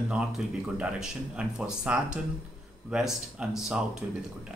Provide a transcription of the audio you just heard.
North will be good direction, and for Saturn, west and south will be the good direction.